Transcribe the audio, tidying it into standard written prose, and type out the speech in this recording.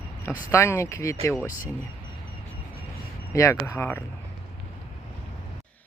Останні квіти осені. Як гарно.